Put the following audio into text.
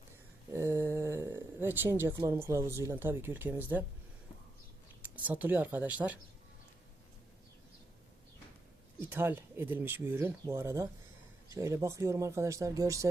Ve Çince kullanım kılavuzuyla tabii ki ülkemizde satılıyor arkadaşlar. İthal edilmiş bir ürün bu arada. Şöyle bakıyorum arkadaşlar, görsel.